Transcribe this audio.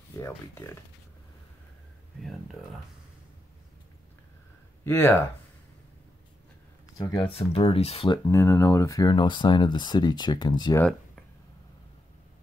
Yeah, we did. And, yeah. Still got some birdies flitting in and out of here. No sign of the city chickens yet.